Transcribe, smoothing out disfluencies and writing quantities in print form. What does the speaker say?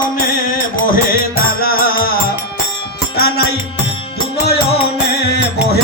বহে দারা, কানাই দুনয়নে বহে।